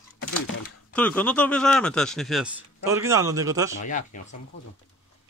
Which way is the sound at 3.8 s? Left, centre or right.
Left.